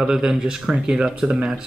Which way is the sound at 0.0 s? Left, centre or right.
Centre.